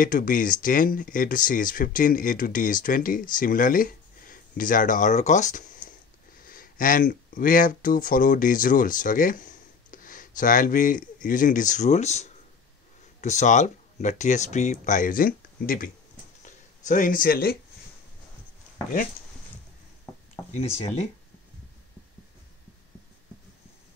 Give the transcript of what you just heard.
A to B is 10, A to C is 15, A to D is 20. Similarly, these are the order cost, and we have to follow these rules. Okay, so I'll be using these rules to solve the TSP by using DP. So initially,